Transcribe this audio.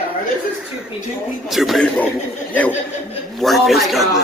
There's just two people. Two people. Yeah, white face cover.